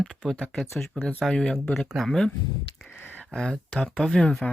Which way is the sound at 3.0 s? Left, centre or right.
Left.